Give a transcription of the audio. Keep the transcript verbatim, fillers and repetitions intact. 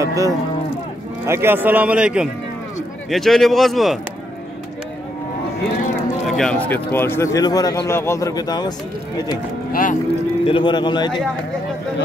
Aka, assalomu alaykum. Necha oylik bo'g'oz bu? Akamiz ketib qolishdi. Telefon raqamlarini qoldirib ketamiz. Ayting. Ha. Telefon raqamlarini ayting.